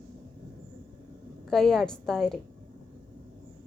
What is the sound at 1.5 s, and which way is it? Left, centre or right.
Speech, centre.